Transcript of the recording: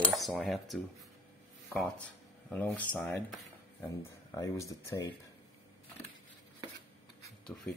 So I had to cut alongside, and I used the tape to fix.